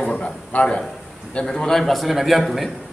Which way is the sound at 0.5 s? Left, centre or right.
Left.